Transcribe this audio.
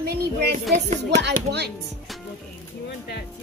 Mini Brands, this is what I want. You want that too?